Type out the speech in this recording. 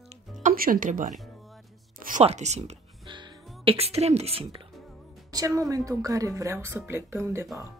Am și o întrebare. Foarte simplă. Extrem de simplă. Ce în momentul în care vreau să plec pe undeva,